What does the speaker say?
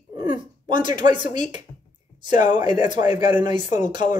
once or twice a week. So that's why I've got a nice little color.